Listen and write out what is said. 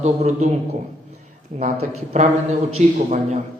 Добру думку, на такі правильне очікування.